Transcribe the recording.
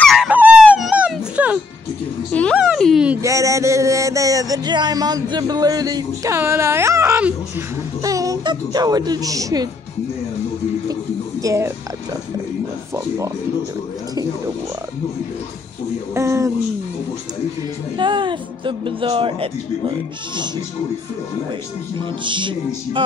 Monster! The giant monster balloon is coming on. That's with the shit. Yeah, I just fuck off. King of the world. The bizarre.